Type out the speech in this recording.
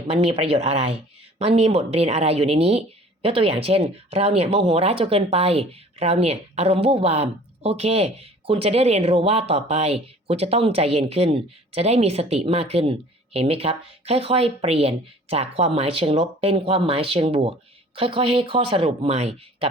มันมีประโยชน์อะไร มันมีบทเรียนอะไรอยู่ในนี้ ยกตัวอย่างเช่น เราเนี่ยโมโหร้ายจนเกินไป เราเนี่ยอารมณ์วูบวาม โอเค คุณจะได้เรียนรู้ว่าต่อไป คุณจะต้องใจเย็นขึ้น จะได้มีสติมากขึ้น เห็นไหมครับ ค่อยๆ เปลี่ยนจากความหมายเชิงลบเป็นความหมายเชิงบวก ค่อยๆ ให้ข้อสรุปใหม่กับ